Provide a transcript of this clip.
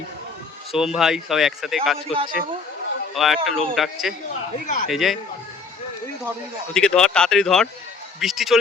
সোম ভাই সবাই একসাথে কাজ করছে। আবার একটা লোক ডাকছে, এই যে ওদিকে ধর, তাড়াতাড়ি ধর, বৃষ্টি চলে।